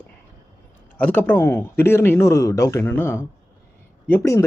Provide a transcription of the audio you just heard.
அதுக்கப்புறம் திடீர்னு இன்னொரு டவுட் என்னென்னா, எப்படி இந்த